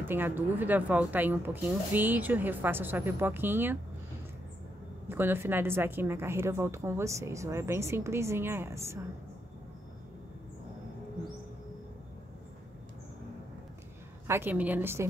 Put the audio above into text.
Tem a dúvida, volta aí um pouquinho o vídeo, refaça sua pipoquinha. E quando eu finalizar aqui minha carreira, eu volto com vocês. Ó, é bem simplesinha essa. Aqui, meninas,